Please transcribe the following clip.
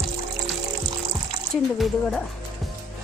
వచ్చింది ఇది కూడా.